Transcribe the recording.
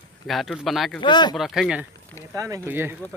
घाट उट बना करके सब रखेंगे। तो ये।